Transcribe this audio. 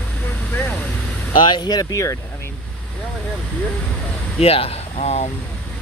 He had a beard. I mean. He had a beard? Yeah.